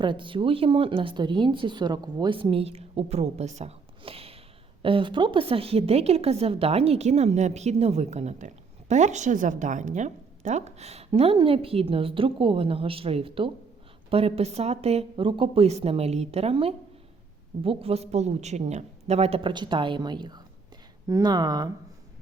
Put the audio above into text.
Працюємо на сторінці 48 у прописах. В прописах є декілька завдань, які нам необхідно виконати. Перше завдання, так, нам необхідно з друкованого шрифту переписати рукописними літерами буквосполучення. Давайте прочитаємо їх. На.